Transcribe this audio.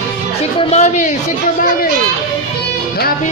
Sing for mommy! Sing for mommy! Happy.